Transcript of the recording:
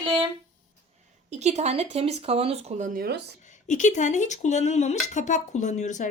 2 tane temiz kavanoz kullanıyoruz. 2 tane hiç kullanılmamış kapak kullanıyoruz.